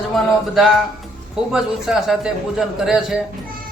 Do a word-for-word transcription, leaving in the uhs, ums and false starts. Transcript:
યજમાનો બધા ખૂબ જ ઉત્સાહ સાથે પૂજન કરે છે.